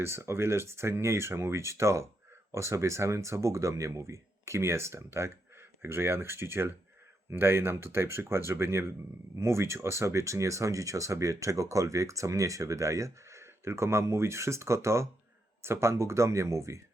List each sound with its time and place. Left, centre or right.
0.0 s speech: right